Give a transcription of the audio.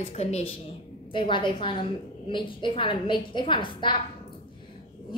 Connection. They why they trying to stop.